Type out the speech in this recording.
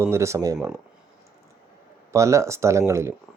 പോകുന്നൊരു സമയമാണ്. പല സ്ഥലങ്ങളിലും.